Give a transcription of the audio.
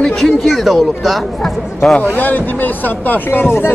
12-ci ildə olub da. Hə. Yəni demək sən daşdan olsa.